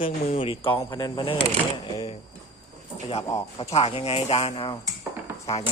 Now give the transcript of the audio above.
รื่องมือดิกองพะเนินพะเนออย่างเงี้ยเออ ขยับออกเขาฉากยังไงอาจารย์เอา ฉาก